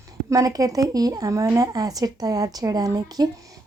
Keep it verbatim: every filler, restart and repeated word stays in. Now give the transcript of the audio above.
మనకైతే ఈ amino acid తయారు చేయడానికి.